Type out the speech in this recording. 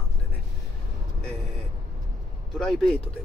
んでね、プライベートで。